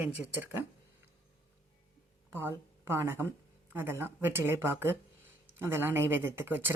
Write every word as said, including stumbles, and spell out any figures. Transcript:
செஞ்சு வச்சுருக்கேன். பால், பானகம், அதெல்லாம் வெற்றிலை பாக்கு அதெல்லாம் நைவேத்தியத்துக்கு வச்சுருக்கேன்.